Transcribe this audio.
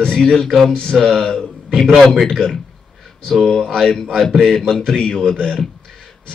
The serial comes Bhimrao Ambedkar. So I play Mantri over there.